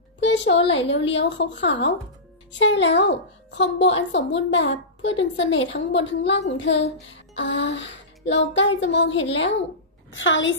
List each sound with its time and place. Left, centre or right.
0.2 s a sound: left
0.7 s a child's voice: left
10.1 s a child's voice: left